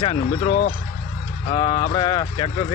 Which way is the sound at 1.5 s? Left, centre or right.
Centre.